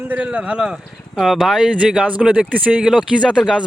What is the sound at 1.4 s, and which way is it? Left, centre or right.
Speech, centre.